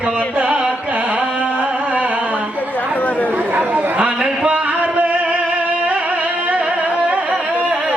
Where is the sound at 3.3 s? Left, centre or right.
Right.